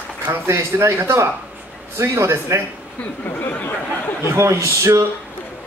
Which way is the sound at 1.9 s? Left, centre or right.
Right.